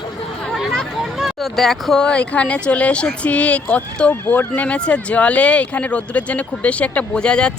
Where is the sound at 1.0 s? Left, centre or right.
Centre.